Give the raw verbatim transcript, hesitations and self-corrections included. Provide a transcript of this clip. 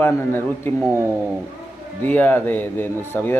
En el último día de, de nuestra vida.